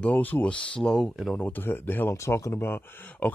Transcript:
Those who are slow and don't know what the hell I'm talking about.